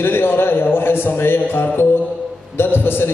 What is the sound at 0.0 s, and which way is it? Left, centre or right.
A man's voice, left.